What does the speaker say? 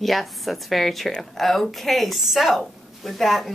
Yes, that's very true. Okay, so with that in